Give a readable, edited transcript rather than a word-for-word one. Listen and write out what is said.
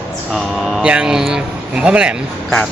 อ๋อ อย่างหลวงพ่อแหลม ครับ